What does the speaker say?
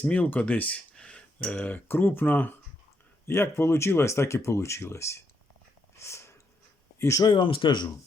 Мілко, десь крупно. Як вийшло, так і вийшло. І що я вам скажу?